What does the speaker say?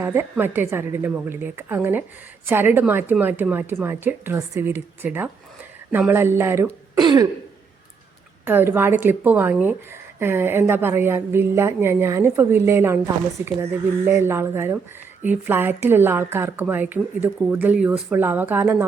മറ്റേ ചരടിന്റെ മുകളിലേക്ക്. അങ്ങനെ ചരട് മാറ്റി മാറ്റി മാറ്റി മാറ്റി ഡ്രസ്സ് വിരിച്ചിടാം. നമ്മളെല്ലാവരും ഒരുപാട് ക്ലിപ്പ് വാങ്ങി. എന്താ പറയുക, വില്ല, ഞാനിപ്പോൾ വില്ലയിലാണ് താമസിക്കുന്നത്. വില്ലയിലുള്ള ആൾക്കാരും ഈ ഫ്ലാറ്റിലുള്ള ആൾക്കാർക്കുമായിരിക്കും ഇത് കൂടുതൽ യൂസ്ഫുൾ ആവുക. കാരണം.